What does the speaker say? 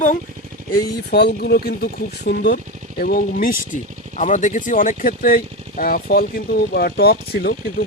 এবং এই ফলগুলো কিন্তু খুব সুন্দর এবং মিষ্টি। আমরা দেখেছি অনেক ক্ষেত্রেই ফল কিন্তু টক ছিল, কিন্তু।